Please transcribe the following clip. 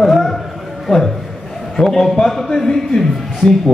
Ué, o Pato tem 25.